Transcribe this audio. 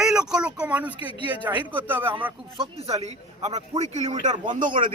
এই লক্ষ লক্ষ মানুষকে গিয়ে জাহির করতে হবে আমরা খুব শক্তিশালী, আমরা 20 কিলোমিটার বন্ধ করে।